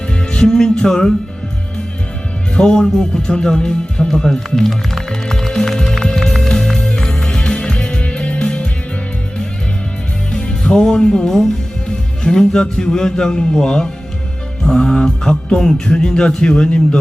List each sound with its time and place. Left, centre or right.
0.1 s music: left
2.6 s speech: centre
4.6 s music: centre; by 8.6 s left
10.5 s music: centre
11.9 s a man's voice: centre